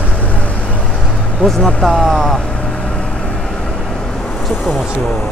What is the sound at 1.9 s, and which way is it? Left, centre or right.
Speech, centre.